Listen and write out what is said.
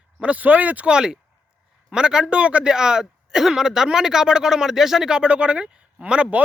మన సోయి తెచ్చుకోవాలి. మనకంటూ ఒక మన ధర్మాన్ని కాపాడుకోవడం, మన దేశాన్ని కాపాడుకోవడం, మన.